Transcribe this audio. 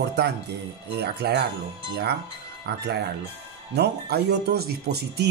Importante aclararlo, ¿ya? Aclararlo, ¿no? Hay otros dispositivos.